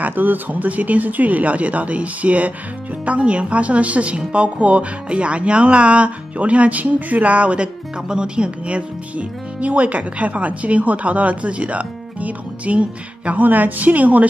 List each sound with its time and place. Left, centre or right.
0.0 s a woman's voice: right
13.4 s a woman's voice: right